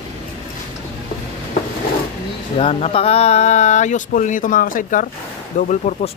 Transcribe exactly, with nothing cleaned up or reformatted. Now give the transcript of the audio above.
Yan, napaka useful nito mga sidecar. Double purpose.